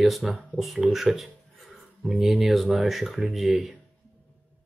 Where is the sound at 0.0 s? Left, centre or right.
Centre.